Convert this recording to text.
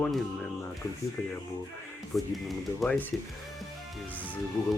Не на комп'ютері або подібному девайсі. З Google.